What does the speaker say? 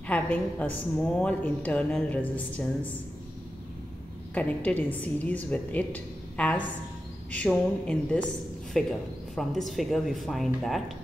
having a small internal resistance connected in series with it, as shown in this figure. From this figure we find that.